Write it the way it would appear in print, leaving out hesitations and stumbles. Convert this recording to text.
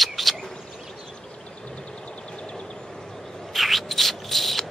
(no speech)